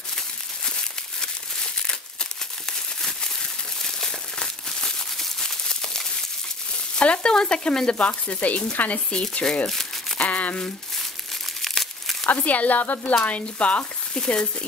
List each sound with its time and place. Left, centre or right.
3.8 s crumpling: centre
7.0 s speech: centre
9.1 s speech: centre
10.1 s crumpling: left
11.6 s crumpling: centre
12.3 s speech: left
14.1 s speech: centre